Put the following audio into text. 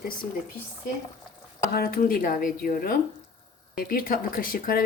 Patatesim de pişsin. Baharatımı da ilave ediyorum. Bir tatlı kaşığı karabiber.